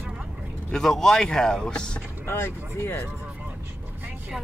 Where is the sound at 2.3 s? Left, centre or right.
Left.